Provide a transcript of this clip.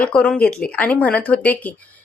करून घेतले आणि म्हणत होते की.